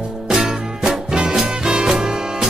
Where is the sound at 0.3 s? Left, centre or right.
Centre.